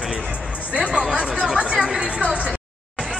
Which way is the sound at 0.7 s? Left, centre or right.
Right.